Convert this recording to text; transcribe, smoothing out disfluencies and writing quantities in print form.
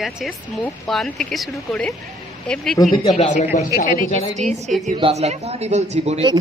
আছে স্মোক পান থেকে শুরু করে এভরিথিং। এখানে যে স্টেজ সেজে বাংলা কার্নিভাল জীবনে।